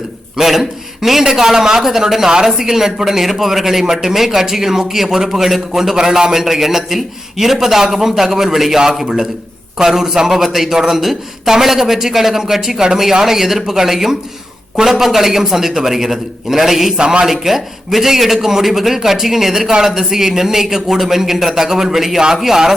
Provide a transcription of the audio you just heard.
மேலும் நீண்ட காலமாக தன்னுடன் அரசியல் நட்புடன் இருப்பவர்களை மட்டுமே கட்சியில் முக்கிய பொறுப்புகளுக்கு கொண்டு வரலாம் என்ற எண்ணத்தில் இருப்பதாகவும் தகவல் வெளியாகியுள்ளது. கரூர் சம்பவத்தை தொடர்ந்து தமிழக வெற்றிக் கழகம் கட்சி கடுமையான எதிர்ப்புகளையும் குழப்பங்களையும் சந்தித்து வருகிறது. இந்த நிலையை சமாளிக்க விஜய் எடுக்கும் முடிவுகள் கட்சியின் எதிர்கால திசையை நிர்ணயிக்க கூடும் என்கின்ற தகவல் வெளியாகி.